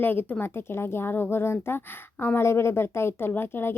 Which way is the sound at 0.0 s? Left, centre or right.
Left.